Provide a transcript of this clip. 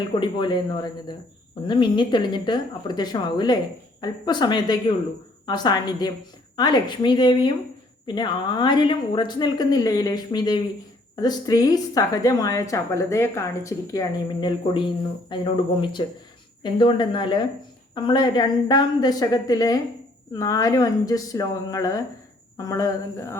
കൊടി പോലെ എന്ന് പറഞ്ഞത് ഒന്ന് മിന്നിത്തെളിഞ്ഞിട്ട് അപ്രത്യക്ഷമാകും അല്ലേ? അല്പസമയത്തേക്കേ ഉള്ളൂ ആ സാന്നിധ്യം. ആ ലക്ഷ്മി ദേവിയും പിന്നെ ആരിലും ഉറച്ചു നിൽക്കുന്നില്ല ഈ ലക്ഷ്മി ദേവി. അത് സ്ത്രീ സഹജമായ ചപലതയെ കാണിച്ചിരിക്കുകയാണ് ഈ മിന്നൽ കൊടി എന്ന് അതിനോട് ഉപമിച്ച്. എന്തുകൊണ്ടെന്നാൽ നമ്മൾ രണ്ടാം ദശകത്തിലെ 4-5 ശ്ലോകങ്ങൾ നമ്മൾ